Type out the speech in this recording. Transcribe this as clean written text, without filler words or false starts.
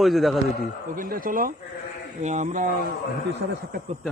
ওই যে দেখা যেটি। ওখানটা চলো, আমরা ভূতের সাথে সাক্ষাৎ করতে।